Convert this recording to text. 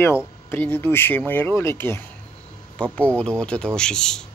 Предыдущие мои ролики по поводу вот этого.